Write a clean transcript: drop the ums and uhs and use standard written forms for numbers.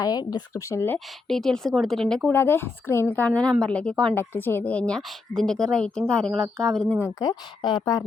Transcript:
ഡിസ്ക്രിപ്ഷനിൽ ഡീറ്റെയിൽസ് കൊടുത്തിട്ടുണ്ട്. കൂടാതെ സ്ക്രീനിൽ കാണുന്ന നമ്പറിലേക്ക് കോൺടാക്റ്റ് ചെയ്ത് കഴിഞ്ഞാൽ ഇതിന്റെയൊക്കെ റേറ്റും കാര്യങ്ങളൊക്കെ അവർ നിങ്ങൾക്ക് പറഞ്ഞു.